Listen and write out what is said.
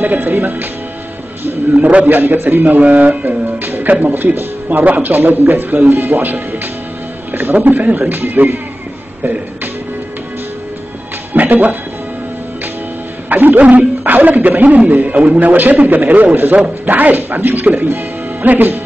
جت سليمة المرة دي، يعني جت سليمة وكدمه بسيطة، مع الراحة ان شاء الله يكون جاهز خلال الأسبوع 10 أيام. لكن رد الفعل الغريب بالنسبة لي محتاج وقفه. عايزين تقول لي، هقول لك الجماهير أو المناوشات الجماهيرية والهزار ده عادي، ما عنديش مشكلة فيه، ولكن.